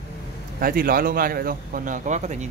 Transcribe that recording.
Đấy thì nói nôm na như vậy thôi. Còn các bác có thể nhìn.